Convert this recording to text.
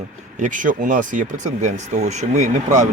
Якщо у нас є прецедент з того, що ми неправильно.